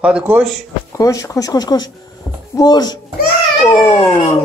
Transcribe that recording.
Hadi koş. Koş koş koş koş. Vur. Oo.